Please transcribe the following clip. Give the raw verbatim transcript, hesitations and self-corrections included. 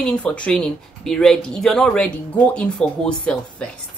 In for training, be ready. If you're not ready, go in for wholesale first.